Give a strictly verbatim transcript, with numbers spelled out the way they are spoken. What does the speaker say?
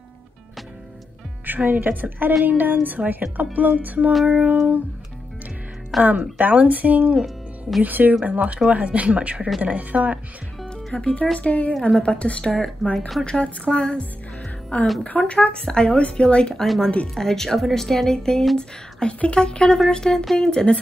Trying to get some editing done so I can upload tomorrow. Um, balancing YouTube and law school has been much harder than I thought. Happy Thursday! I'm about to start my contracts class. Um, contracts, I always feel like I'm on the edge of understanding things. I think I kind of understand things, and this